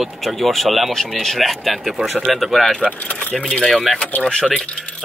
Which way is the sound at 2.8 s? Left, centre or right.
Left.